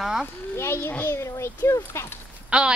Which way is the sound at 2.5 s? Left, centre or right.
Right.